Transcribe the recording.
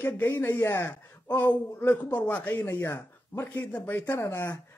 Ka geynayaa oo lay ku barwaaqaynayaa markii dambaytanana.